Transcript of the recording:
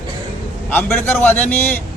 आंबेडकरवाद्यांनी.